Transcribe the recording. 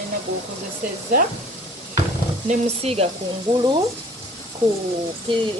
Gw'okozesezza ne musiiga kungulu ku.